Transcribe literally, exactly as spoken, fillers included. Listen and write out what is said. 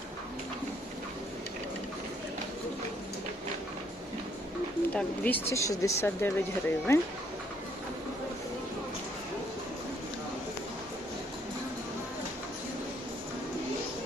Так, двісті шістдесят дев'ять гривень.